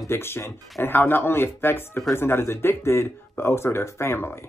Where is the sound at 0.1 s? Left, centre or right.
Left.